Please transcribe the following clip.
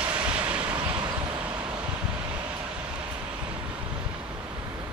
(no speech)